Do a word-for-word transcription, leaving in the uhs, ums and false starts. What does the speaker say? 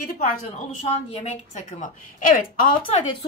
yedi parçadan oluşan yemek takımı. Evet, altı adet su.